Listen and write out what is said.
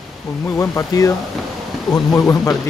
Un muy buen partido, un muy buen partido.